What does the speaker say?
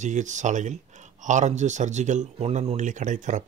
GH சாலையில் Orange surgical one and only கடை திறப்பு.